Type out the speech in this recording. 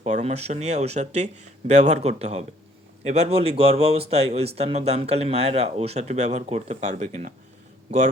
পরামর্শ নিয়ে ঔষধটি ব্যবহার করতে হবে। এবার বলি গর্ভাবস্থায় ও স্তন্যদানকালী মায়েরা ঔষধটি ব্যবহার করতে পারবে কিনা।